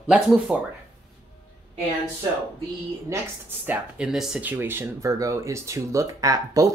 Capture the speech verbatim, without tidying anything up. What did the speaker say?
Let's move forward. And so the next step in this situation, Virgo, is to look at both